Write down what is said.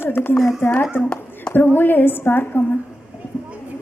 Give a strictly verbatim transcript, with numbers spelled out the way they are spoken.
До кінотеатру, прогулююсь парками.